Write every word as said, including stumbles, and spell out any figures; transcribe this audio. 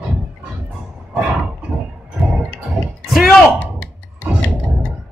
Zio!